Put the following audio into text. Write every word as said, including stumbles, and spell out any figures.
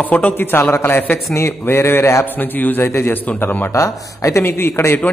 ఫోటోకి చాలా రకాల ఎఫెక్ట్స్ ని వేరే వేరే యాప్స్ నుంచి యూజ్ అయితే చేస్తుంటారు అనమాట. అయితే మీకు ఇక్కడ ఎటువంటి